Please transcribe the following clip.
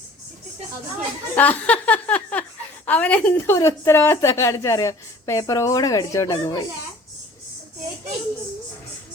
അവൻ എന്തോ ഒരു ഉത്തരവാദിത്തം കാണിച്ചറിയോ, പേപ്പറോടെ കടിച്ചോണ്ടങ്ങ് പോയി.